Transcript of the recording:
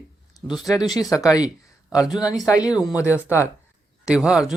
दुसऱ्या दिवशी सकाळी अर्जुन आणि सायली रूममध्ये असतात, तेव्हा अर्जुन.